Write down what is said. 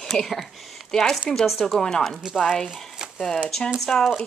Here. The ice cream deal's still going on. You buy the Turnstile.